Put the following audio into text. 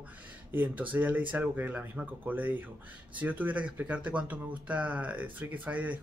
Y entonces ella le dice algo que la misma Coco le dijo: si yo tuviera que explicarte cuánto me gusta Freaky Friday,